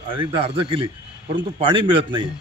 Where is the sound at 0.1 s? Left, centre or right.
Right.